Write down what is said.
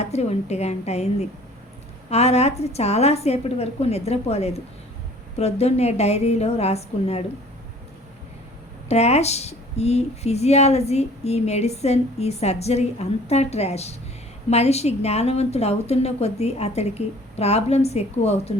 రాత్రి 1 గంట అయింది. ఆ రాత్రి చాలాసేపటి వరకు నిద్రపోలేదు. ప్రొద్దున్నే డైరీలో రాసుకున్నాడు. ట్రాష్ ఈ ఫిజియాలజీ, ఈ మెడిసిన్, ఈ సర్జరీ అంతా ట్రాష్. మనిషి జ్ఞానవంతుడు అవుతున్న కొద్దీ అతడికి ప్రాబ్లమ్స్ ఎక్కువ అవుతున్నాయి.